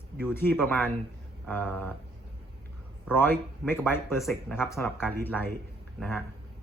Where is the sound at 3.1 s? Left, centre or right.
Centre.